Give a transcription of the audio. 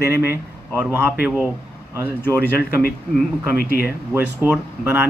देने में और वहाँ पे वो जो रिजल्ट कमेटी है वो स्कोर बनाने।